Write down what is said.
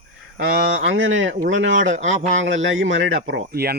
അങ്ങനെ ഉള്ളനാട് ആ ഭാഗങ്ങളെല്ലാം ഈ മലയുടെ അപ്പുറമാണ്.